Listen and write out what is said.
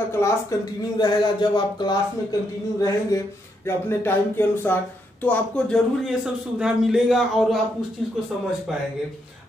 Class continue रहेगा, जब आप क्लास में कंटिन्यू रहेंगे या अपने टाइम के अनुसार, तो आपको जरूर ये सब सुविधा मिलेगा और आप उस चीज़ को समझ पाएंगे।